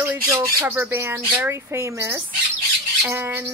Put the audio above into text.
Billy Joel cover band, very famous. And